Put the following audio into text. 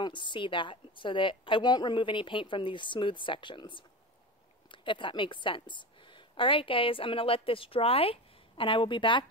Don't see that, so that I won't remove any paint from these smooth sections, if that makes sense. All right, guys, I'm going to let this dry and I will be back.